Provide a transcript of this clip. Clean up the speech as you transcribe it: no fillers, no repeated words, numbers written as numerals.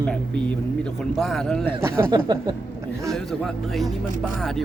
8 ปีมันมีแต่คนบ้าเท่านั้นแหละที่ทำ ผมก็เลยรู้สึกว่าเอ้ยนี่มันบ้าดิ